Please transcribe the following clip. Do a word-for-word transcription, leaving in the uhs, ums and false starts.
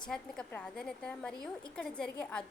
ఆధ్యాత్మిక ప్రాధాన్యత మరియు ఇక్కడ జరిగే.